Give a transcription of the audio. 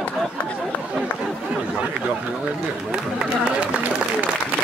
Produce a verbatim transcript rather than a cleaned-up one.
Ik dacht, ik dacht nu alleen dicht.